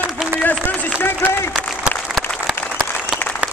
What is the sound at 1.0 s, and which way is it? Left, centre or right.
Speech, left.